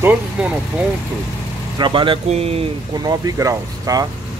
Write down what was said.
Todos os monopontos trabalham com 9 graus, tá?